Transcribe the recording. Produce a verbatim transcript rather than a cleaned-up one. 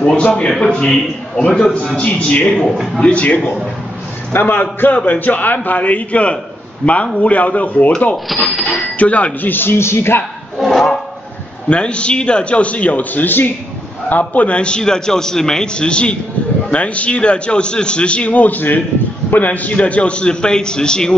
我重也不提，我们就只记结果，记结果。那么课本就安排了一个蛮无聊的活动，就让你去吸吸看啊，能吸的就是有磁性啊，不能吸的就是没磁性，能吸的就是磁性物质，不能吸的就是非磁性物。